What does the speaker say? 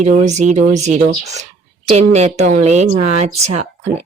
0 0 1 2 3 4 5 6 9။